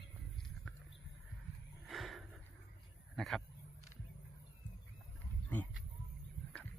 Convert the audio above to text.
นะครับ นี่ ครับ